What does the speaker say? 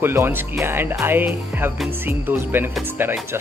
Launch किया and I have been seeing those benefits that I just